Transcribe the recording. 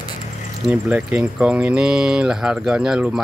Ini Black King Kong ini harganya lumayan.